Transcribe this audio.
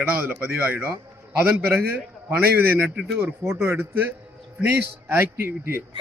இடம் அதில் பதிவாகிடும். அதன் பிறகு பனை விதை நட்டுட்டு ஒரு ஃபோட்டோ எடுத்து ஃபினிஷ் ஆக்டிவிட்டி.